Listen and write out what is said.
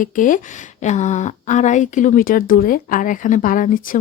থেকে 2.5 কিলোমিটার দূরে। আর এখানে ভাড়া নিচ্ছে।